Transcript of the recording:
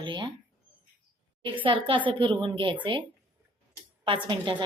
घालूया. एकसारखं असं फिरवून घ्यायचंय 5 मिनिटासाठी.